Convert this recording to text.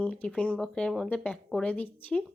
Tiffin বক্সের মধ্যে pack করে দিচ্ছি।